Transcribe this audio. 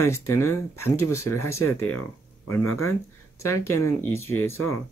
다니실 때는 반기부스를 하셔야 돼요. 얼마간? 짧게는 2주에서